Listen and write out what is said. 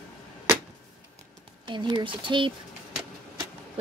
And here's the tape.